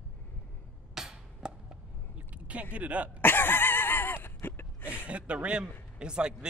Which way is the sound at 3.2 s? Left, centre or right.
Left.